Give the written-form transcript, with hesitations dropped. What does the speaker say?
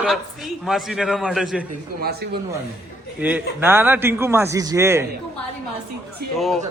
માસીને રમાડે છે. ટિંકુ માસી બનવાની. એ ના ના, ટિંકુ માસી છે. મારી માસી છે. તો.